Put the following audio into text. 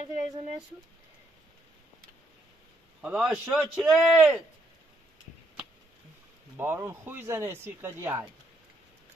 خدا شکرت. بارون خوی زنه سی قدیه.